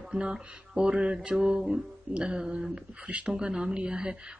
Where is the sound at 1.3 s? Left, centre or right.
Centre.